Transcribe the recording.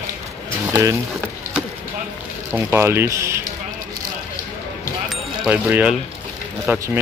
And then pang polish, 5 riyal. Attachment.